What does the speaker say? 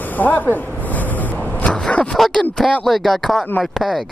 What happened? Fucking pant leg got caught in my peg.